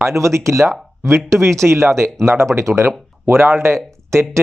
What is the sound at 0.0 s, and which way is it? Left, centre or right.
Speech, right.